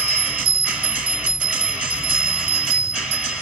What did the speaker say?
(no speech)